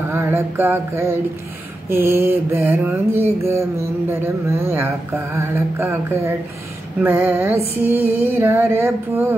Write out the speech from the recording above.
काकड़ी ए भैरों जी गमिंदर मैं काल काकड़ी मैं सीरा रे।